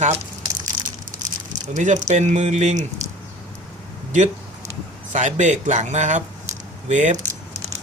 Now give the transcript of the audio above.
ครับ ตรงนี้จะเป็นมือลิง ยึด สายเบรกหลังนะครับ เวฟ